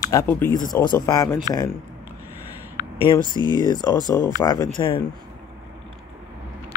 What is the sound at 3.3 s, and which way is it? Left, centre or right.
Speech, centre.